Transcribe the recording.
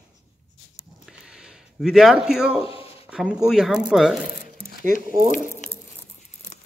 विद्यार्थियों, हमको यहाँ पर एक और।